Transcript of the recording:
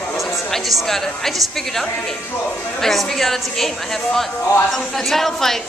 I just figured out the game. I just figured out it's a game. I have fun. A title fight.